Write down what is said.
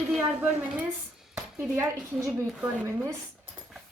Bir diğer bölmemiz, bir diğer ikinci büyük bölmemiz.